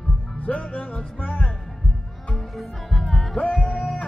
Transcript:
Southern smile.